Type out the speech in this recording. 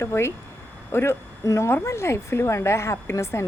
പോയി ഒരു നോർമൽ ലൈഫിൽ വേണ്ട ഹാപ്പിനെസ്.